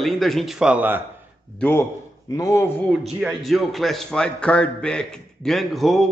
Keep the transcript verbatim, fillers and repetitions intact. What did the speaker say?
Além da gente falar do novo G I. Joe Classified Cardback Gung Ho.